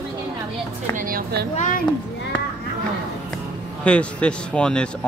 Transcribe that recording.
Here's this one is